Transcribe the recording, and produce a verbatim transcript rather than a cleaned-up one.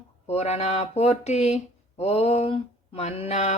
பூரணா போற்றி. ஓம் மன்னா.